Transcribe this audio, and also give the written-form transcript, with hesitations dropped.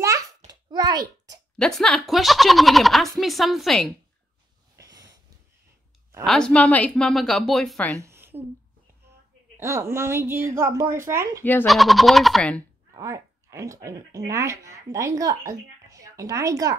Left, right. That's not a question, William. Ask me something. Ask Mama if Mama got a boyfriend. Oh, Mommy, do you got a boyfriend? Yes, I have a boyfriend. And I got.